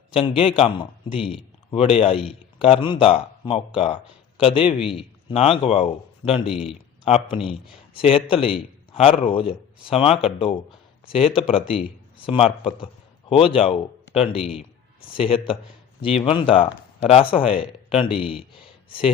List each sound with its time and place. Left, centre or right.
0.1 s a man's voice: left
2.1 s speech: centre
2.6 s a man's voice: left
6.5 s speech: centre
7.0 s a man's voice: left